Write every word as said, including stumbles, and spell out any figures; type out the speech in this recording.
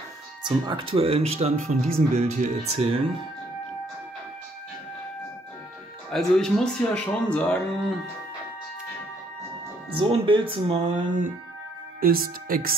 Zum aktuellen Stand von diesem Bild hier erzählen. Also ich muss ja schon sagen, so ein Bild zu malen ist extrem.